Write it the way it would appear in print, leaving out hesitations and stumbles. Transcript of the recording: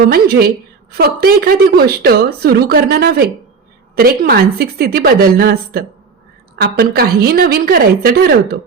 म्हणजे फक्त एखादी गोष्ट सुरू करणं नव्हे, तर एक मानसिक स्थिती बदलणं असतं. आपण काहीही नवीन करायचं ठरवतो.